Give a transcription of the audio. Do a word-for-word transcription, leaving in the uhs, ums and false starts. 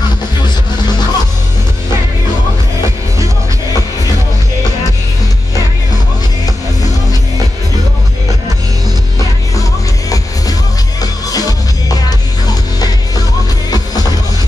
You okay? You okay? You okay, Annie? Yeah, you okay? You okay? You okay, Annie? Yeah, you okay? You okay? You okay, Annie? Come on. Annie, you okay? You okay?